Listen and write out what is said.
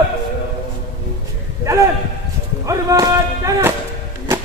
Jalan. Hormat kanan.